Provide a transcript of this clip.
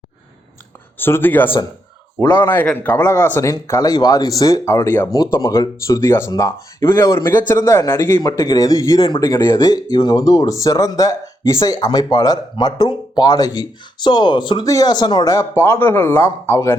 ஸ்ருதிஹாசன் உலகநாயகன் கமலஹாசனின் கலை வாரிசு, அவருடைய மூத்த மகள் ஸ்ருதிஹாசன் தான். இவங்க ஒரு மிகச்சிறந்த நடிகை மட்டும் கிடையாது, ஹீரோயின் மட்டும் கிடையாது, இவங்க வந்து ஒரு சிறந்த இசை அமைப்பாளர் மற்றும் பாடகி. ஸோ ஸ்ருதிஹாசனோட பாடல்கள்லாம் அவங்க